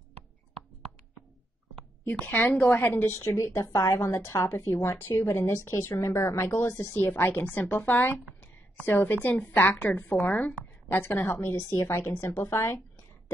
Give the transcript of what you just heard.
You can go ahead and distribute the 5 on the top if you want to, but in this case, remember, my goal is to see if I can simplify. So if it's in factored form, that's going to help me to see if I can simplify.